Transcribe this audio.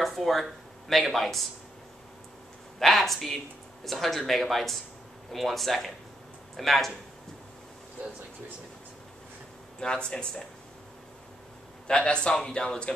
4 megabytes. That speed is 100 megabytes in 1 second. Imagine. So that's like 3 seconds. No, it's instant. That song you download is going to